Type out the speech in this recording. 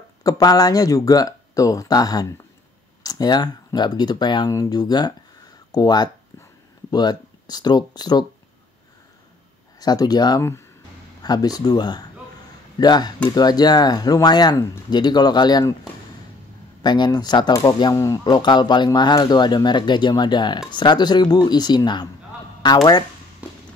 Kepalanya juga tuh tahan ya, nggak begitu peyang juga, kuat buat stroke-stroke 1 jam habis 2. Udah gitu aja, lumayan. Jadi kalau kalian pengen shuttlecock yang lokal paling mahal tuh ada merek Gajah Mada, 100.000 isi 6, awet.